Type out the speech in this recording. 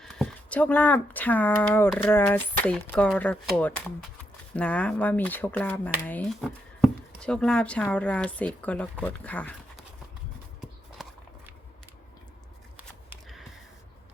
โชคลาภชาวราศีกรกฎ นะ ว่ามีโชคลาภไหม โชคลาภชาวราศีกรกฎค่ะ